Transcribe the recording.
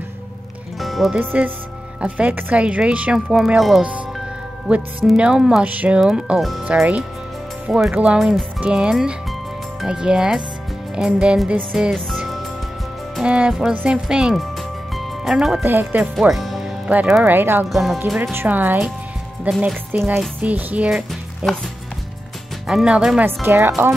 Well, this is Affects Hydration Formula with Snow Mushroom. Oh, sorry. For glowing skin, I guess. And then this is for the same thing. I don't know what the heck they're for. But alright, I'm gonna give it a try. The next thing I see here is another mascara. Oh.